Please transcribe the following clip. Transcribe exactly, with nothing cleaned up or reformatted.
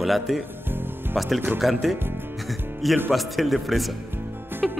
Chocolate, pastel crocante y el pastel de fresa.